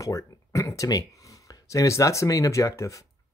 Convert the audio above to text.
important to me. So anyways, that's the main objective.